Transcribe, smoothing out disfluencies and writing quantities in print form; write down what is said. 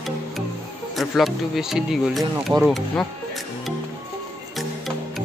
আৰু ভ্লগটো বেছি দীঘলীয়া নকৰোঁ ন।